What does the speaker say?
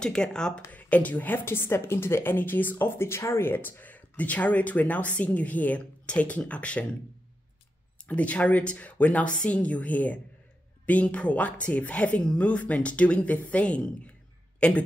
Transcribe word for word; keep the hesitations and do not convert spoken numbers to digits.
To get up and you have to step into the energies of the Chariot. The Chariot, we're now seeing you here taking action. The Chariot, we're now seeing you here being proactive, having movement, doing the thing. And